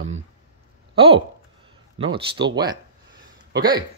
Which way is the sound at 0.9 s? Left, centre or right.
Centre.